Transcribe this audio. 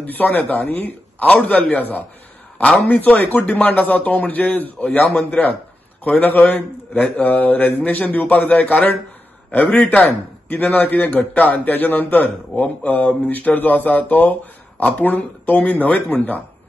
दिसोन येता आनी आवट जाल्ली आसा. आमीचो एकूच डिमांड आसा, तो म्हणजे ह्या मंत्र्याक खंय ना खंय रेजिग्नेशन दिवपाक जाय, कारण एवरी टायम कितें ना कितें घडटा आनी तेच्या नंतर हो मिनिस्टर जो आसा तो आपूण तो मी नवेच म्हणटा.